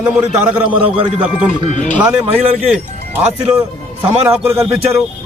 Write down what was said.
నందమూరి తారక రామారావు గారికి దక్కుతుంది. అలానే మహిళలకి ఆస్తిలో సమాన హక్కులు కల్పించారు.